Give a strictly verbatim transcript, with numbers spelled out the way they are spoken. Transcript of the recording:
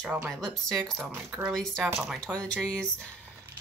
All my lipsticks, all my girly stuff, all my toiletries.